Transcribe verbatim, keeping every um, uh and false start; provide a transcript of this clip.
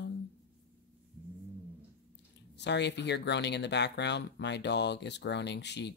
Sorry if you hear groaning in the background. My dog is groaning. She